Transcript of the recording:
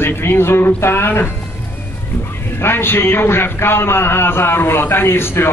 Windsor után. Trencsényi József Kálmán házáról a tenyésztő.